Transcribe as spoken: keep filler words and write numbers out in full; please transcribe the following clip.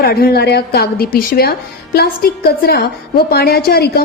आढळणाऱ्या कागदी पिशव्या, प्लास्टिक कचरा व पाण्याच्या रिकाम्या.